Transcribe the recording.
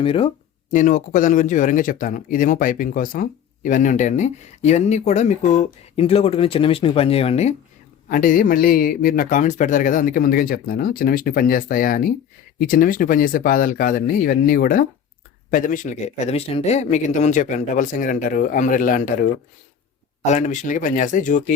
మీరు నేను ఒక్కొక్క దాని గురించి వివరంగా చెప్తాను. ఇదేమో పైపింగ్ కోసం ఇవన్నీ ఉంటాయండి. ఇవన్నీ కూడా మీకు ఇంట్లో కొట్టుకునే చిన్న మిషన్కి పనిచేయవండి. అంటే ఇది మళ్ళీ మీరు నాకు కామెంట్స్ పెడతారు కదా, అందుకే ముందుగా చెప్తున్నాను, చిన్న మిషన్ పనిచేస్తాయా అని. ఈ చిన్న మిషన్ పనిచేసే పాదాలు కాదండి, ఇవన్నీ కూడా పెద్ద మిషన్లకే. పెద్ద మిషన్ అంటే మీకు ఇంతకుముందు చెప్పాను, డబల్ సింగర్ అంటారు, అంబ్రెల్లా అంటారు, అలాంటి మిషన్లకి పనిచేస్తాయి. జూకి.